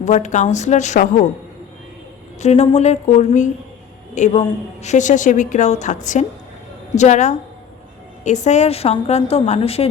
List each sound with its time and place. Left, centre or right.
0.0 s a woman's voice: left
2.4 s a woman's voice: left